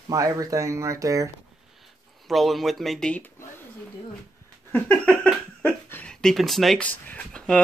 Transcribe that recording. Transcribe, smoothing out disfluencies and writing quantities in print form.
My everything right there. Rolling with me deep. What is he doing? Deep in snakes.